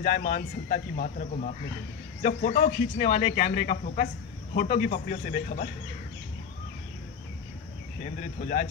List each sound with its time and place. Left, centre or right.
0.0 s speech: left
8.0 s speech: left